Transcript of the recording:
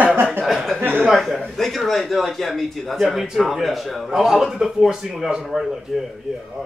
They like that. They can relate. They're like, yeah, me too. That's a comedy show. I looked at the four single guys on the right, like, yeah.